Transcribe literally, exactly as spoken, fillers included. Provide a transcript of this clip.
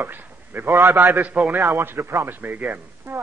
Before I buy this pony, I want you to promise me again.